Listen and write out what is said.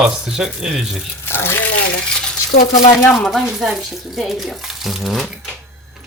Sıcak eriyecek. Aynen öyle. Çikolatalar yanmadan güzel bir şekilde eriyor. Hı hı.